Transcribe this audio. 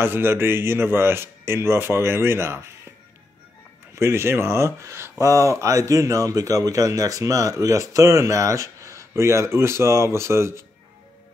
In the Universe in Wells Fargo Arena. Pretty shame, huh? Well, I do know because we got next match, we got third match, we got Uso versus.